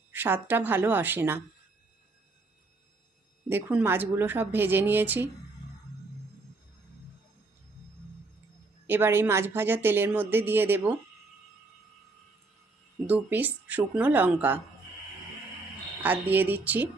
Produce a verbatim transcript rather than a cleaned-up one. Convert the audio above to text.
স্বাদটা ভালো আসে না। দেখুন, মাছগুলো সব ভেজে নিয়েছি। এবার এই মাছ ভাজা তেলের মধ্যে দিয়ে দেব দু পিস শুকনো লঙ্কা আর দিয়ে দিচ্ছি।